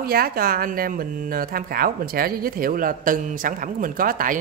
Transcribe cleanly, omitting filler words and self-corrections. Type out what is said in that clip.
Giá cho anh em mình tham khảo. Mình sẽ giới thiệu là từng sản phẩm của mình có tại.